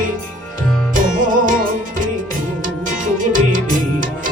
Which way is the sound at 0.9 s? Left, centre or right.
Right.